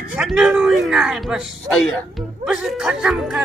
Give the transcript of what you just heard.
ڇڏڻو ئي ناهي بس. صحيح آ. بس ختم ڪر.